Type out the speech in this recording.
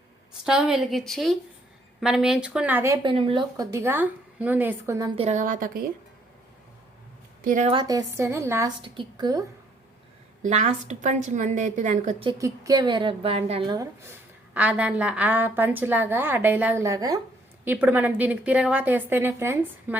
Stove వెలిగించి మనం వేయించుకున్న అదే పెనంలో కొద్దిగా నూనె వేసుకుందాం తిరగవాతకి. తిరగవాత వేస్తేనే last kick, last punch మంది అయితే దానికి వచ్చే కిక్కే వేరే అంటారు. దానిలో ఆ పంచ్ లాగా, ఆ డైలాగ్ లాగా ఇప్పుడు మనం దీనికి తిరగవాత వేస్తేనే ఫ్రెండ్స్.